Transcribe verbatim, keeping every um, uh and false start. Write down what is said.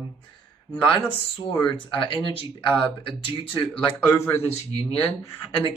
Nine of Swords uh, energy uh, due to like over this union. And